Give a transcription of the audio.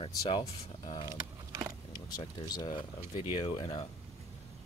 Itself. It looks like there's a video and a